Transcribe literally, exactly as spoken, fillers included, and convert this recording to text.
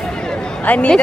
I need.